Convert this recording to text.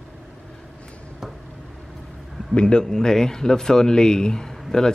Bình đựng cũng thế, lớp sơn lì rất là.